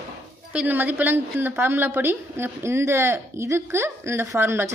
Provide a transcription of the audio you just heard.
இப்போ இந்த மதிப்பெல்லாம் இந்த ஃபார்முலா படி இந்த இதுக்கு இந்த ஃபார்முலா.